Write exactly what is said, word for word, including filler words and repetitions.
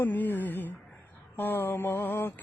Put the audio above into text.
আমাকে।